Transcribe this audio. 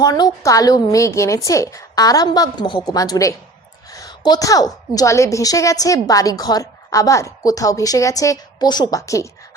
ঘন কালো মেঘ এনেছে আরামবাগ মহকুমা জুড়ে। কোথাও জলে ভেসে গেছে বাড়িঘর, আবার কোথাও ভেসে গেছে পশু পাখি।